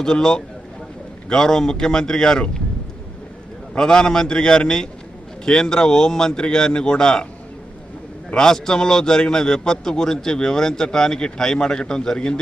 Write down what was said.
రోజుల్లో గౌరవ ముఖ్యమంత్రి గారు ప్రధానమంత్రి గారిని, కేంద్ర హోంమంత్రి గారిని కూడా రాష్ట్రంలో జరిగిన విపత్తు గురించి వివరించటానికి టైం అడగటం జరిగింది.